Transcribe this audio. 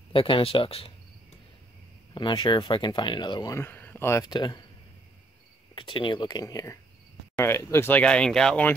That kind of sucks. I'm not sure if I can find another one. I'll have to continue looking here. All right, looks like I ain't got one.